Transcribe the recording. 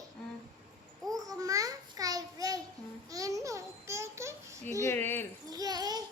ஊகமா கைவை என்ன. இகழேல்.